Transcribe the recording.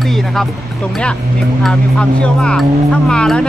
นะครับ ตรงเนี้ยมีความเชื่อว่าถ้ามาแล้ว